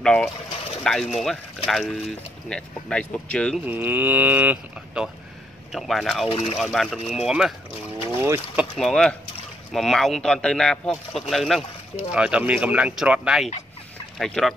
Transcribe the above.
ដល់ក្តៅហ្មងក្តៅអ្នកស្ពឹកដៃស្ពឹកជើងអស់តោះចង់បានណាអូនឲ្យបានរឹងមាំណាអូយស្ពឹកហ្មងមួយម៉ោងតន់ទៅណាផងស្ពឹកនៅហ្នឹងឲ្យតែមានកម្លាំងច្រត់ដៃហើយច្រត់។